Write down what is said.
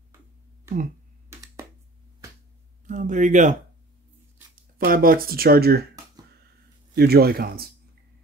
Well, there you go. $5 to charge your Joy-Cons.